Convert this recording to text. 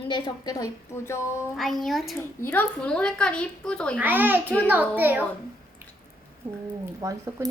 근데 적게 더 이쁘죠? 아니요, 저. 이런 분홍 색깔이 이쁘죠? 이런 아예, 저는 어때요? 오, 많이 섞으니까.